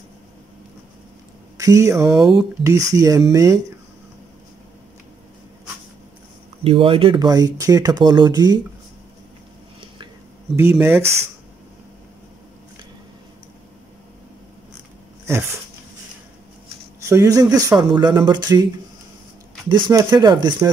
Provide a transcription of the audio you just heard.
P out DCMA divided by K topology B max F. So using this formula number 3, this method or this method.